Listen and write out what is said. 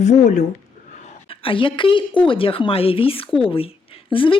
Волю. А який одяг має військовий?